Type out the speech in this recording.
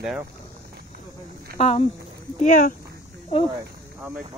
Now? Yeah. Oh. All right. I'll make